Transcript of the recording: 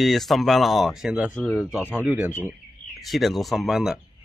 上班了啊，现在是早上6点钟，7点钟上班的。